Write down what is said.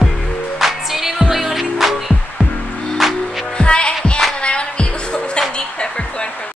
Say your name and what you want to be for Halloween. Hi, I'm Anne, and I want to be Wendy Peppercorn from